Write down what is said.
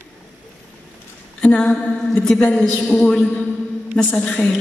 أنا بدي بلش أقول مساء الخير.